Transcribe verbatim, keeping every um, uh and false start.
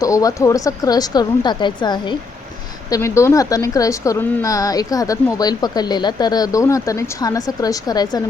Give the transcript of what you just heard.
तो ओवा थोडासा क्रश करून टाकायचा आहे. तर मी दोन हाताने क्रश करून, एका हातात मोबाईल पकडलेला, तर दोन हाताने छान असं क्रश करायचं आणि.